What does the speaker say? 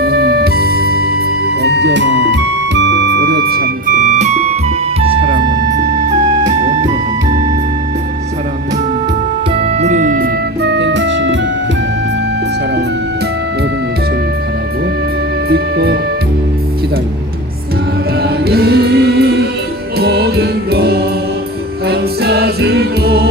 언제나 오래 참고 사랑은 온유하며 사랑은 무례히 행치 않으며 사랑은 모든 것을 바라고 믿고 기다립니다. 사랑은 모든 것 감싸주고.